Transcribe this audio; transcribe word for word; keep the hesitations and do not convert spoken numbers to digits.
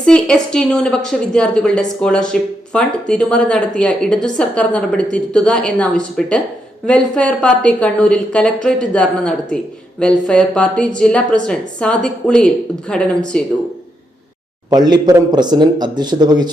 C S T ന്യൂനപക്ഷ വിദ്യാർത്ഥികളുടെ scholarship fund തിരിമറി നടത്തിയ ഇടതു സർക്കാർ നടപടി തിരുത്തുക എന്നാവശ്യപ്പെട്ട് വെൽഫെയർ പാർട്ടി കണ്ണൂരിൽ കലക്ട്രേറ്റ് ധർണ നടത്തി. വെൽഫെയർ പാർട്ടി ജില്ലാ പ്രസിഡന്റ് സാദിഖ് ഉളിയിൽ ഉദ്ഘാടനം ചെയ്തു. പള്ളിപ്പുറം പ്രസന്നൻ അധ്യക്ഷത വഹിച്ചു.